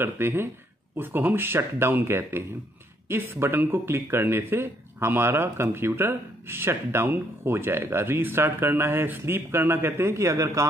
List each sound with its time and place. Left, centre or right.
0.0 s speech: right